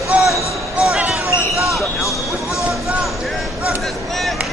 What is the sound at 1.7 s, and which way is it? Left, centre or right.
Vehicle, centre.